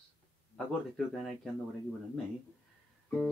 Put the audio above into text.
Acordes creo que van a ir quedando por aquí por el medio.